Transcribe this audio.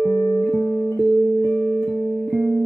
(no speech)